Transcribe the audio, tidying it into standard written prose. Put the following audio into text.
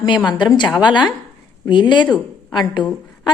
మేమందరం చావాలా? వీల్లేదు అంటూ.